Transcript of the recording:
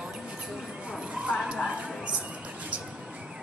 绿色斑斓。